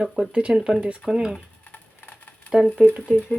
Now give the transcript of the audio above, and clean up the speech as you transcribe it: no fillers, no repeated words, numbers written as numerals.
కొద్ది చింతపండు తీసుకొని దాన్ని పిప్పి తీసి.